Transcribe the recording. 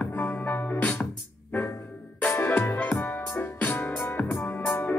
(no speech)